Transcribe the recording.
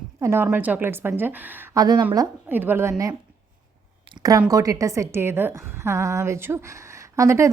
Normal chocolate sponge, അത് നമ്മൾ ഇതുപോലെ തന്നെ ക്രം കോട്ടിട്ട് സെറ്റ് ചെയ്ത് വെച്ചു. എന്നിട്ട്.